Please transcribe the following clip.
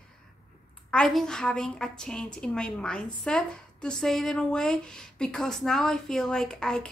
I've been having a change in my mindset, to say it in a way, because now I feel like I